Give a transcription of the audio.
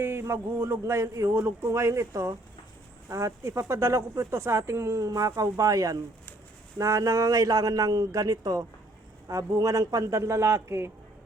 Maghulog ngayon, ihulog ko ngayon ito at ipapadala ko po ito sa ating mga kaubayan na nangangailangan ng ganito, bunga ng pandan lalaki.